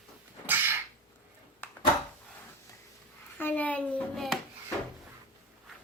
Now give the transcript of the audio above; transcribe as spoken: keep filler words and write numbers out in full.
하나님의.